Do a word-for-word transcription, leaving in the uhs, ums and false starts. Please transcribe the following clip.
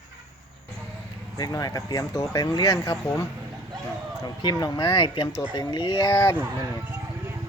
เล็กน้อยก็เตรียมตัวไปโรงเรียนครับผม อืมน้องพิมพ์น้องไม้เตรียมตัวไปโรงเรียนมื้อนี้